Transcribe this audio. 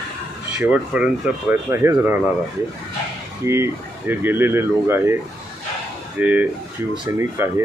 शेवटपर्यंत प्रयत्न हेच राहणार आहे की जे गेलेले लोक आहे, जे शिवसैनिक आहे.